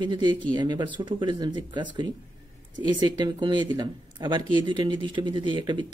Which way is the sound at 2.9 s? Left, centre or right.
Centre.